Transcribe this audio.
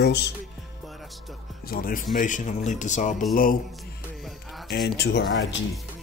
Is all the information. I'm gonna link this all below and to her IG.